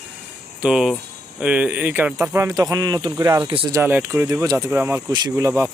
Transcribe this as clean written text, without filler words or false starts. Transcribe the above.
তো এই কারণে তারপর আমি তখন নতুন করে আর কিছু জাল অ্যাড করে দেবো, যাতে করে আমার কুশিগুলো বা